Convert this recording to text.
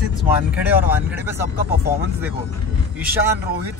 It's Wankhede और वानखेड़े पे सबका परफॉर्मेंस देखो। ईशान, रोहित।